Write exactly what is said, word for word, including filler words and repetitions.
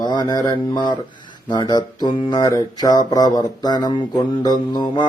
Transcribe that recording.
വാനരന്മാർ നടത്തുന്ന രക്ഷാപ്രവർത്തനം കൊണ്ടൊന്നു.